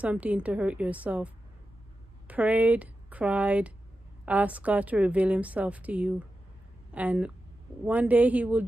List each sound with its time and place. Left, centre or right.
0.0 s a woman's voice: centre